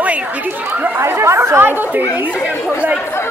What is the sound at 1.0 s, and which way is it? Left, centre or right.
Speech, right.